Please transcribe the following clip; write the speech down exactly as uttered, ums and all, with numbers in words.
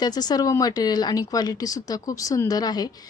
त्याचं सर्व मटेरियल आणि क्वालिटीसुद्धा खूप सुंदर आहे.